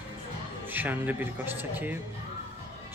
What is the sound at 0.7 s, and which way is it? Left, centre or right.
Speech, centre.